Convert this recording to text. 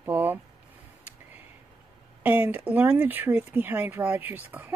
And learn the truth behind Roger's